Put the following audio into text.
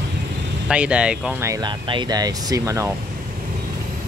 Tay đề con này là tay đề Shimano.